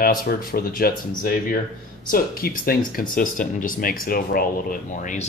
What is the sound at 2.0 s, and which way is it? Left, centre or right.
Speech, left.